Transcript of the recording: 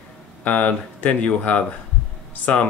And then you have some